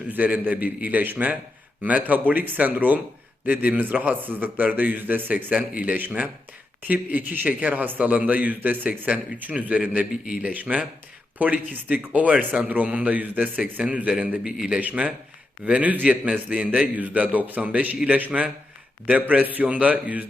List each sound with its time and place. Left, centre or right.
0.1 s a man's voice: right
19.3 s a man's voice: right